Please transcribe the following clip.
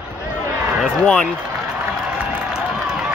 There's one.